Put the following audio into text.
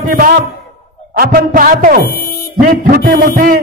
बाब आपण पाहतो, जी छोटी मोठी.